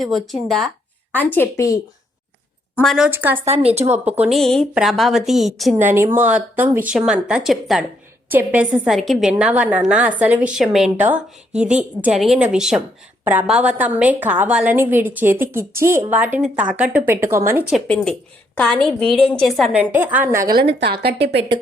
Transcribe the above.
వచ్చిందా అని చెప్పి మనోజ్ కాస్త నిజం ఒప్పుకుని ప్రభావతి ఇచ్చిందని మొత్తం విషయం అంతా చెప్తాడు. చెప్పేసేసరికి విన్నావా నాన్న అసలు విషయం ఏంటో? ఇది జరిగిన విషయం. ప్రభావతమ్మే కావాలని వీడి చేతికిచ్చి వాటిని తాకట్టు పెట్టుకోమని చెప్పింది. కానీ వీడేం చేశాడంటే ఆ నగలను తాకట్టు.